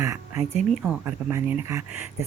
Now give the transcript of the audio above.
หายใจไม่ออกอะไรประมาณนี้นะคะแต่